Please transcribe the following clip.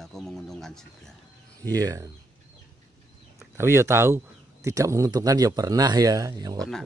Aku menguntungkan juga. Iya. Tapi ya tahu tidak menguntungkan ya pernah ya. Yang Pernah.